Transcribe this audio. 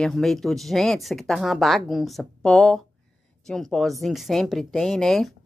Arrumei tudo. Gente, isso aqui tava uma bagunça. Pó, tinha um pozinho que sempre tem, né?